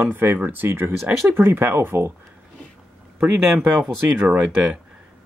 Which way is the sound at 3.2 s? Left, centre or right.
Right.